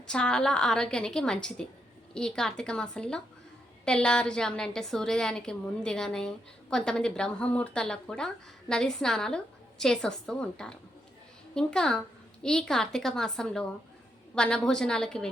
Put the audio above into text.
చాలా ఆరోగ్యానికి మంచిది. ఈ కార్తీక మాసంలో తెల్లారుజామున అంటే సూర్యోదయానికి ముందుగానే కొంతమంది బ్రహ్మముహూర్తాల్లో కూడా నది స్నానాలు చేసొస్తూ ఉంటారు. ఇంకా ఈ కార్తీక మాసంలో వనభోజనాలకి.